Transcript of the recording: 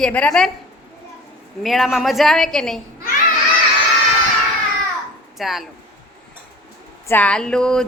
બરાબર? મેળામાં મજા આવે કે નહીં? ચાલો ચાલો.